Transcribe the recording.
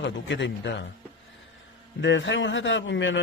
녹게 됩니다. 근데 사용을 하다 보면은.